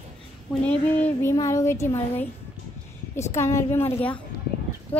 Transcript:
उन्हें भी बीमार हो गई थी, मर गई। इसका नर भी मर गया। तो।